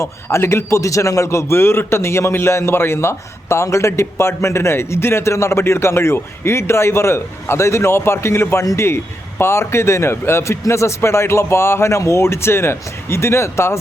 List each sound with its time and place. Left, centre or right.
0.0 s a man's voice: left